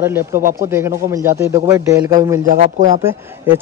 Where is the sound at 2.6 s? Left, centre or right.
Right.